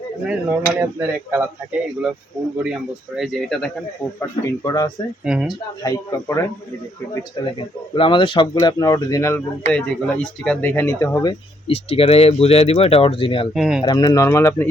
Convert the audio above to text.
Normally আপনার এক colour থাকে, এগুলো full body emboss করা। এই যে এটা দেখেন, four part print করা আছে, থাই কাপড়ের। এই যে ফেব্রিক্সটা দেখেন, এগুলো আমাদের সবগুলো আপনার অরিজিনাল বলতে এই যেগুলো স্টিকার দেখে নিতে হবে, স্টিকারে বুঝিয়ে দিব এটা অরিজিনাল। আর আপনার নর্মাল আপনি।